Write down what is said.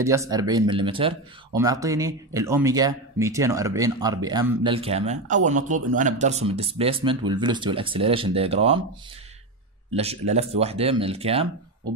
Radius 40 ملم، ومعطيني الاوميجا 240 RPM للكامه. أول مطلوب انه أنا بدي ارسم ال displacement وال velocity وال acceleration diagram للفه واحدة من ال cam.